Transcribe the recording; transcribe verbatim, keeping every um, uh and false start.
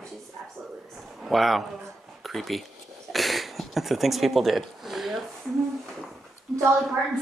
She's absolutely disgusting. Wow. Creepy. The things people did. Yep. Mm-hmm. Dolly Parton.